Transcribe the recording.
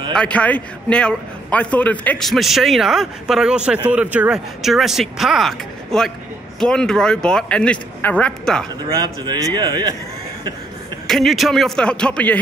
Okay, now I thought of Ex Machina, but I also thought of Jurassic Park, like blonde robot and this a raptor. And the raptor, there you go, yeah. Can you tell me off the top of your